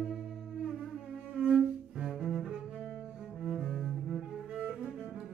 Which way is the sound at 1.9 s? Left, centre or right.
Centre.